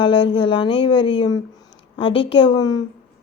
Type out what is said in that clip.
அனைவரையும் அடிக்கவும்.